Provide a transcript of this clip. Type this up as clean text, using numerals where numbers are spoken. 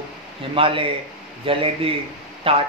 Himalaya, jalebi, Tata.